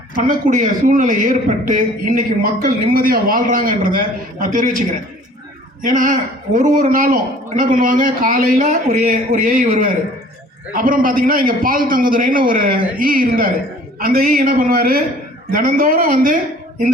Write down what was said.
பண்ணக்கூடிய சூழ்நிலை ஏற்பட்டு இன்னைக்கு மக்கள் நிம்மதியாக வாழ்கிறாங்கன்றதை நான் தெரிவிச்சுக்கிறேன். ஏன்னா ஒரு ஒரு நாளும் என்ன பண்ணுவாங்க, காலையில் ஒரு ஏஇ வருவார். அப்புறம் பார்த்தீங்கன்னா இங்கே பால் தங்கதுரைன்னு ஒரு ஈ இருந்தார். அந்த ஈ என்ன பண்ணுவார், தினந்தோறும் வந்து இந்த